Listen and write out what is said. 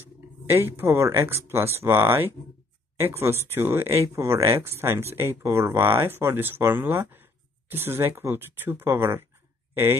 A power x plus y equals to a power x times a power y. For this formula, this is equal to 2 power a.